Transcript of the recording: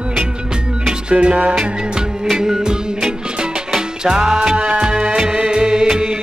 Tonight. Time.